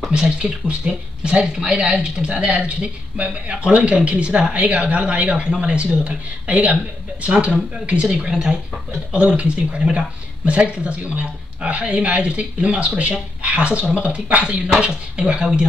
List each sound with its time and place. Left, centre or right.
0.1 s speech: right
2.2 s speech: right
8.1 s speech: centre
9.1 s speech: right